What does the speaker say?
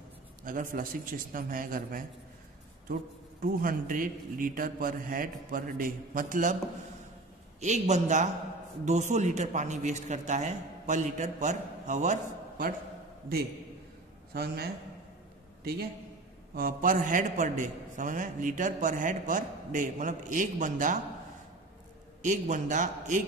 अगर flushing system है घर में तो 200 litre per head per day, मतलब एक बंदा 200 लीटर पानी वेस्ट करता है per litre per hour per day, समझ में, ठीक है, पर head per day, समझ में, litre per head per day, मतलब एक बंदा एक।